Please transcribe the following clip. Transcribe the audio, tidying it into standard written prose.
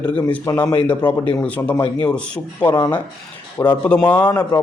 இருக்குது. மிஸ் பண்ணாமல் இந்த ப்ராப்பர்ட்டி உங்களுக்கு சொந்தமாக்கிங்க. ஒரு சூப்பரான ஒரு அற்புதமான.